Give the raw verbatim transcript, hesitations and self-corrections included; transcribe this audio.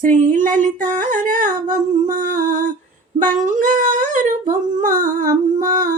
శ్రీలలితారావమ్మ బంగారు బొమ్మ అమ్మ.